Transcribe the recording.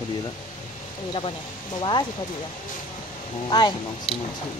อดีแล้ว พอดีแล้วบ่เนี่ย บ่ว่าสิพอดีอะ ไป ลองชิมมันชิม